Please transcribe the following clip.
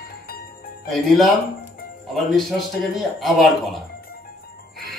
এই নিলাম, আবার নিঃশ্বাসটাকে নিয়ে আবার করা।